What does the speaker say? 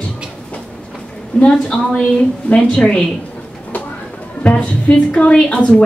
Not only mentally, but physically as well.